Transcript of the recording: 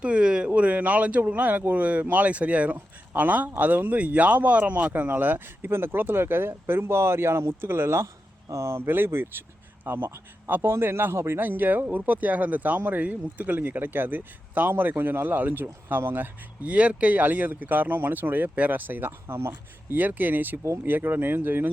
ஒரு 4-5 கொடுக்குன்னா எனக்கு ஒரு மாலை சரியாயிரும். ஆனால் அதை வந்து வியாபாரமாக்கிறதுனால இப்போ இந்த குளத்தில் இருக்கிற பெரும்பாரியான முத்துக்கள் எல்லாம் விலை போயிடுச்சு. ஆமாம், அப்போ வந்து என்ன ஆகும் அப்படின்னா, இங்கே உற்பத்தியாகிற அந்த தாமரை முத்துக்கள் இங்கே கிடைக்காது. தாமரை கொஞ்சம் நல்லா அழிஞ்சிரும். ஆமாங்க, இயற்கை அழிகிறதுக்கு காரணம் மனுஷனுடைய பேராசை தான். ஆமாம், இயற்கையை நேசிப்போம், இயற்கையோட இணைஞ்சு.